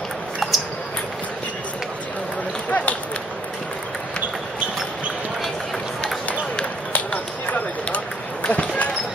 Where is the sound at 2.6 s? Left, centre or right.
Left.